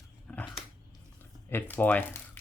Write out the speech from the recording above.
เอ็ดฟอย